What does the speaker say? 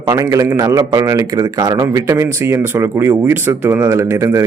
பனங்கிழங்கு நல்ல பலனளிக்கிறது காரணம் vitamin C என்று சொல்லக்கூடிய உயிர் சத்து வந்து அதில் நிறைந்த.